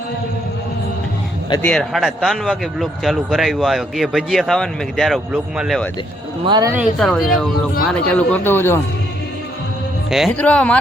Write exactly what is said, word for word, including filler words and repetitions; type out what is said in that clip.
અત્યારે સાડા ત્રણ વાગે બ્લોગ ચાલુ કરાવ્યો આવ્યો કે ભજીયા ખાવાનું, મેં કીધું ત્યારે બ્લોગમાં લેવા દે. મારે નહીં ઉતારવો છે બ્લોગ, મારે ચાલુ કરી દઉં જો. હે? મિત્રો.